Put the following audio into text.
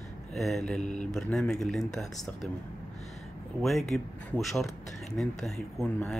للبرنامج اللي انت هتستخدمه. واجب وشرط ان انت يكون معاك.